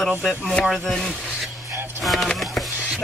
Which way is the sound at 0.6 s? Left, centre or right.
Centre.